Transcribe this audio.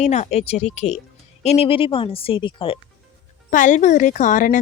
சீனா எச்சரிக்கை. இனி விரிவான செய்திகள். பல்வேறு காரண.